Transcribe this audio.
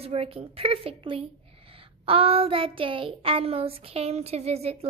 Working perfectly. All that day, animals came to visit.